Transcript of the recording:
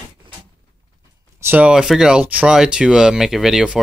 So I figured I'll try to make a video for